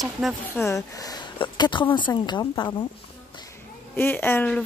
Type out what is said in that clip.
85 grammes, pardon. Et elle